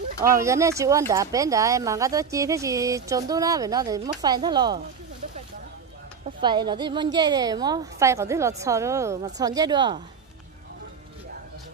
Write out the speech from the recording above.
Giờ này chị quan đã bên đã mà cái đó chi thế chị trốn đâu na về nó thì mất phải thế lo. Phải nó thì mất dây đấy, mất phải có thứ lọt sò rồi mà sò dây được.